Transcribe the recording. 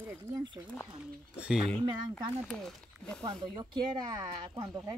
Mire, bien se deja, mire. Sí. A mí me dan ganas de cuando yo quiera, cuando